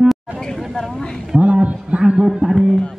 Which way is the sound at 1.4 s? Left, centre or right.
Right.